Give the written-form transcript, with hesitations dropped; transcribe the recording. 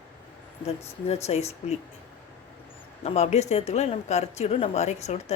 இந்த சின்ன சைஸ் புளி நம்ம அப்படியே சேர்த்துக்கலாம். நம்ம கரைச்சிவிடும், நம்ம அரைக்க சொல்லிட்டு.